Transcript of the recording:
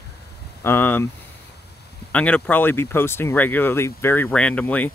I'm gonna probably be posting regularly, very randomly.